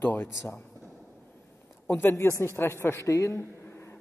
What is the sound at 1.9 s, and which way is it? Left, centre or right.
A woman's voice, left.